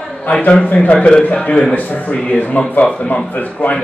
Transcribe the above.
I don't think I could have kept doing this for 3 years, month after month, as grind.